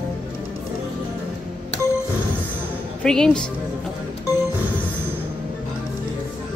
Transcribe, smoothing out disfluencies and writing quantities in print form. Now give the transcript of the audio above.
Free games.